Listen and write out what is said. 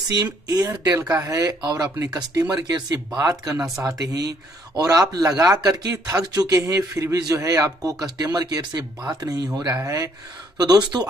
SIM Airtel का है और अपने कस्टमर केयर से बात करना चाहते हैं और आप लगा करके थक चुके हैं, फिर भी जो है आपको कस्टमर केयर से बात नहीं हो रहा है, तो दोस्तों।